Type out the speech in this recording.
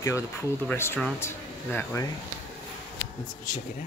Go to the pool, the restaurant, that way. Let's go check it out.